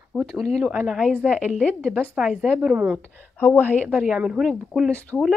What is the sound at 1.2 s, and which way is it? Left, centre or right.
Speech, right.